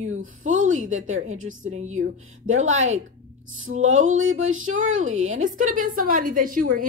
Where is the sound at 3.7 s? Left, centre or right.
Right.